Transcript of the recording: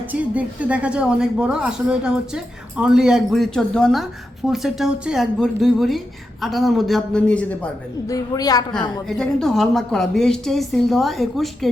দেখতে দেখা যায় অনেক বড়, আসলে এটা হচ্ছে অনলি 1 ভরি 14 আনা। ফুল সেটটা হচ্ছে 1 ভরি 2 ভরি 8 আনার মধ্যে আপনার নিয়ে যেতে পারবেন। 2 ভরি 8 আনার মধ্যে। এটা কিন্তু হলমার্ক করা, বিএসটিআই সিল দেওয়া, 21।